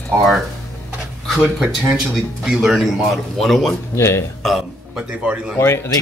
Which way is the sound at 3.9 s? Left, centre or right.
Left.